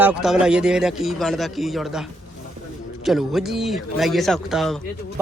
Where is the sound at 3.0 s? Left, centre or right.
Centre.